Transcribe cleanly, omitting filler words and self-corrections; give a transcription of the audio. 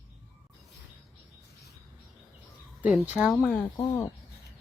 ตื่นเช้ามาก็